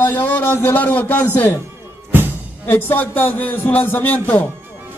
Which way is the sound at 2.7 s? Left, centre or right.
Left.